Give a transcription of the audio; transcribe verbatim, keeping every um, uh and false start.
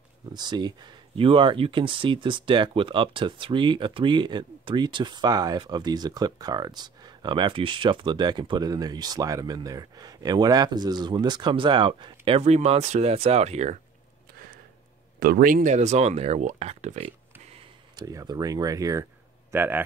Let's see. You are you can seat this deck with up to three, uh, three, three to five of these Eclipse cards. Um, after you shuffle the deck and put it in there, you slide them in there. And what happens is, is when this comes out, every monster that's out here, the ring that is on there will activate. So you have the ring right here. That